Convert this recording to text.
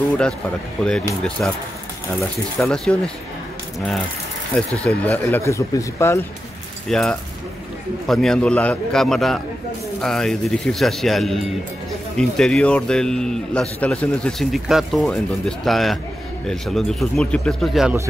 Para poder ingresar a las instalaciones. Este es el acceso principal. Ya paneando la cámara a dirigirse hacia el interior de las instalaciones del sindicato, en donde está el salón de usos múltiples, pues ya los